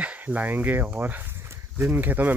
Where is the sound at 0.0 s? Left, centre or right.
Right.